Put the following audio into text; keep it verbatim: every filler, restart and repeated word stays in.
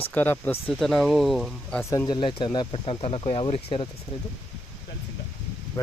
ನಮಸ್ಕಾರ. ಪ್ರಸ್ತುತ ನಾವು ಹಾಸನ ಜಿಲ್ಲೆ ಚನ್ನಪಟ್ಟಣ ತಾಲೂಕು, ಯಾವ ರಿಕ್ಷಾ ಇರುತ್ತೆ ಸರ್ ಇದು?